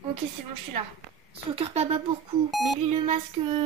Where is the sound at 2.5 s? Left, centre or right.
Centre.